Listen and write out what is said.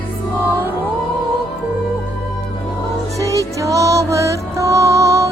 Мороку, життя вертає.